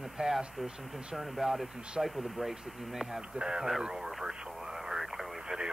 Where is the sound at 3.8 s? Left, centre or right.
Centre.